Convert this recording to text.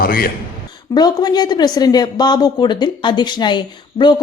മാറുകയാണ്. Block panchayat president Babu കൂടത്തിൽ അധ്യക്ഷനായി. Block